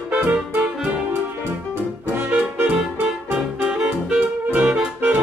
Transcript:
(no speech)